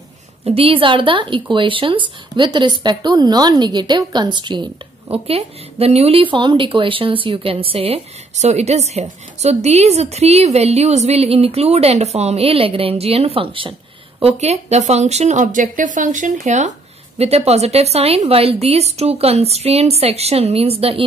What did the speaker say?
These are the equations with respect to non-negative constraint. Okay, the newly formed equations you can say. So it is here. So these three values will include and form a Lagrangean function. Okay, the function, objective function here with a positive sign, while these two constraint section means the